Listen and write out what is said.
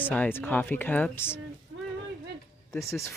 Size coffee cups. This is